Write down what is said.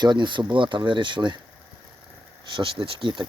Сьогодні субота, вирішили шашлички.